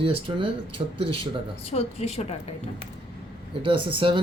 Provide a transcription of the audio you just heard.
স্টোনের 3600 টাকা। 3600 টাকা এটা। এটা আছে 7।